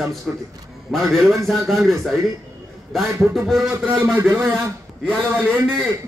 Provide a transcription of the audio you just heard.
సంస్కృతి మనకు తెలియని కాంగ్రెస్ ఇది. దాని పుట్టు పూర్వోత్తరాలు మనకు తెలివయా? ఇవాళ వాళ్ళు ఏంది?